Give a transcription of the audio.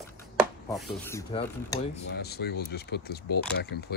Pop those two tabs in place. Lastly, we'll just put this bolt back in place.